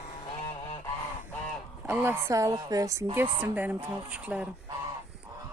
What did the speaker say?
Allah sağlık versin. Geçsin benim tavukçuklarım.